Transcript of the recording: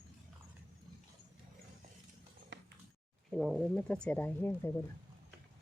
พี่น้องเอ้ย มันจะเสียดายแฮงแต่เพิ่น